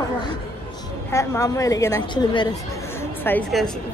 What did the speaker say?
है मामा है, लेकिन एक्चुअली मेरे साइज का।